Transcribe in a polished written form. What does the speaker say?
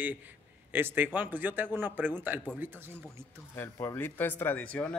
Juan, pues yo te hago una pregunta. El pueblito es bien bonito. El pueblito es tradición.